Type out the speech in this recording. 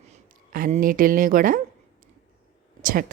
అన్నిటిని కూడా చక్కగా.